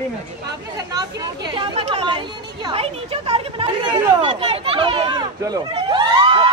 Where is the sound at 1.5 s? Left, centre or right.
Right.